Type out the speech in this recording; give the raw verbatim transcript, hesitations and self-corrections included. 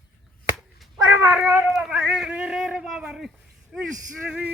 আরে বাবা রে, আরে বাবা রে, রে রে বাবা রে, ইস।